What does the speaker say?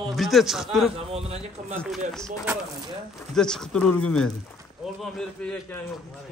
Bitta chiqib turib, Jamoliddin aka qimmat bo'lyapti bozor aka. Bitta chiqib turib ulgurmaydi. Arzon berib berayotgan yo'q.